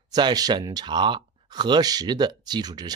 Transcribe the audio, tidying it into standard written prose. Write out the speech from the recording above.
在审查核实的基础之上。